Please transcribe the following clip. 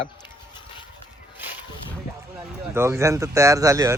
दोघ जण तर तयार झाले.